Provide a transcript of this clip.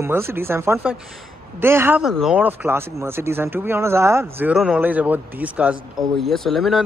Mercedes. And fun fact, they have a lot of classic Mercedes, and to be honest, I have zero knowledge about these cars over here. So let me know in